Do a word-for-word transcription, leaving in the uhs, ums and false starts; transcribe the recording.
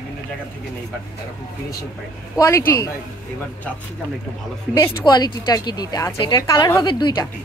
বিভিন্ন জায়গা থেকে নেই, বাট এরকম ফিনিশিং পাই না। কোয়ালিটি। আমরা এবার চাচ্ছি যে আমরা একটু ভালো বেস্ট কোয়ালিটিটা আর কি দিতে। আচ্ছা, এটার কালার হবে দুইটা।